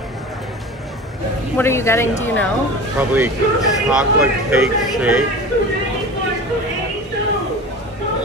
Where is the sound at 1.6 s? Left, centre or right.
Centre.